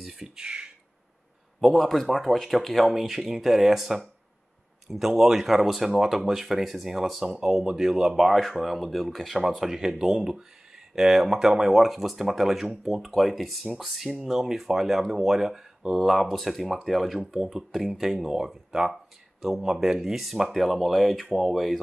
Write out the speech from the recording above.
Amazfit. Vamos lá para o smartwatch, que é o que realmente interessa. Então, logo de cara você nota algumas diferenças em relação ao modelo abaixo, né? O modelo que é chamado só de redondo. É uma tela maior, que você tem uma tela de 1.45, se não me falha a memória, lá você tem uma tela de 1.39, tá? Então, uma belíssima tela AMOLED com Always.